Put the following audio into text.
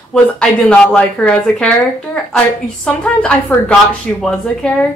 Was I did not like her as a character. Sometimes I forgot she was a character.